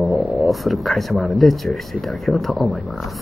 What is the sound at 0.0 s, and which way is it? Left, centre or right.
Speech, centre.